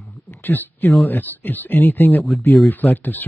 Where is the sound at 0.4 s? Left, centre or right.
Left.